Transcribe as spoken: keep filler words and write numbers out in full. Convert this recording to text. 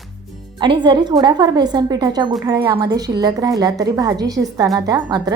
आणि जरी थोड्याफार बेसन पिठाच्या गुठळ्या यामध्ये शिल्लक राहिल्या तरी भाजी शिजताना त्या मात्र.